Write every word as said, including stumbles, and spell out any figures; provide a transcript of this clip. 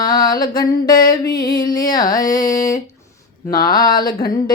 نال گنڈھے وی لیائے، نال گنڈھے۔